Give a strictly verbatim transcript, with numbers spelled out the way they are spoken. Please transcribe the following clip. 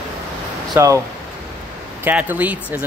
So, Cat Deletes is